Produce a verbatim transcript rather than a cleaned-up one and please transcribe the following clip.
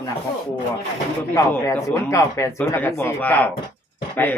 นะของปู เก้าแปดศูนย์เก้าแปดศูนย์แล้วก็สี่เก้าไป